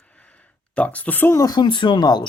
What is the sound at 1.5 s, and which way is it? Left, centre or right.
Speech, left.